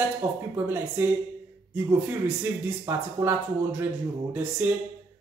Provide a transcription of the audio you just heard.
Set of people be like say you go fit receive this particular 200 euro. They say.